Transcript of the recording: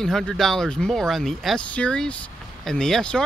$1,500 more on the S Series, and the SR.